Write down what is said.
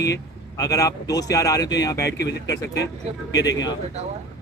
है। अगर आप दोस्त यार आ रहे हैं तो यहाँ बैठ के विजिट कर सकते हैं। ये देखें आप।